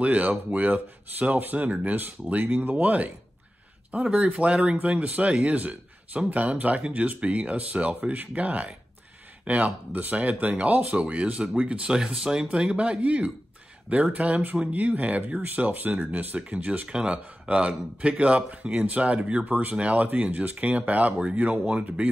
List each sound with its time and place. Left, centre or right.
0.0 s speech: right
2.7 s speech: right
15.4 s speech: right
16.3 s speech: right
19.4 s speech: right